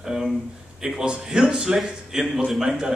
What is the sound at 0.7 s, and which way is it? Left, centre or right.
A man's voice, centre.